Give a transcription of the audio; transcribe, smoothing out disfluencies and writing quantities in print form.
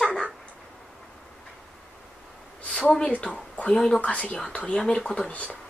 な。そう見ると、今宵の稼ぎは取りやめることにした。